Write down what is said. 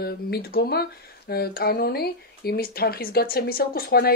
მიდგომა, კანონი იმის თანხის გაცემისა უკვე სხვანაირად.